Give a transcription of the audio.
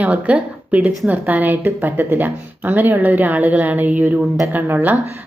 അവർക്ക് പിടിച്ചു നിർത്താനായിട്ട് പറ്റത്തില്ല. അങ്ങനെയുള്ള ഒരാളുകളാണ് ഈ ഒരു ഉണ്ടക്കണ്ണുള്ള.